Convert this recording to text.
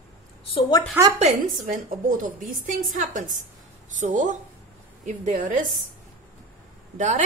So what happens when both of these things happens? So if there is direct